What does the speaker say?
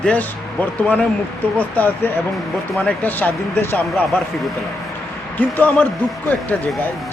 দেশ বর্তমানে মুক্ত অবস্থা আছে এবং বর্তমানে একটা স্বাধীন দেশ আমরা আবার ফিরে পেলাম। কিন্তু আমার দুঃখ একটা জায়গায়।